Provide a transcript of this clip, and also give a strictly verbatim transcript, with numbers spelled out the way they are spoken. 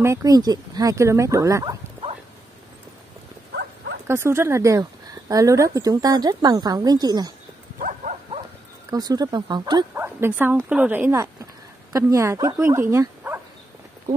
Mét quý anh chị, hai ki lô mét đổ lại. Cao su rất là đều. À, lô đất của chúng ta rất bằng phẳng quý anh chị này. Cao su rất bằng phẳng trước, đằng sau cái lô rẫy lại căn nhà tiếp quý anh chị nha. Cũng